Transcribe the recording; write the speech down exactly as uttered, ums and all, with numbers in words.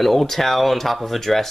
An old towel on top of a dresser.